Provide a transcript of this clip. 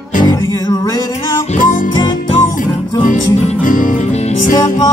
Get ready now, go, cat, go. Now don't you step on.